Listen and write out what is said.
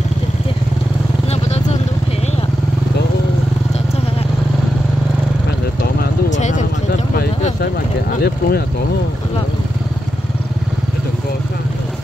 Nó bắt đầu chân đủ thế à? Có. Cho hả? Cái này tỏ mà đủ mà cái phải cái sai mà cái liếp luôn à tỏ. Cái đừng có sao.